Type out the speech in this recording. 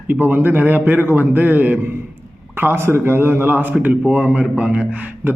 இப்போ வந்து நிறையா பேருக்கு வந்து காசு இருக்காது, அதனால ஹாஸ்பிட்டல் போகாமல் இருப்பாங்க. இந்த